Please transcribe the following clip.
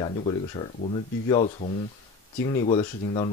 研究过这个事儿，我们必须要从经历过的事情当中。